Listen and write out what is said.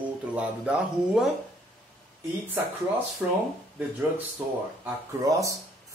Outro lado da rua. It's across from the drugstore. Across.